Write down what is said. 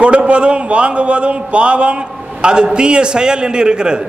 கொடுப்பதும் வாங்குவதும் பாவம், அது தீய செயல் என்று இருக்கிறது.